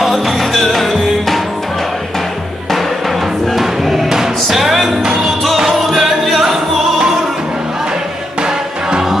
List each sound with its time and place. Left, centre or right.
0.0 s music: centre
2.7 s music: centre
8.4 s music: centre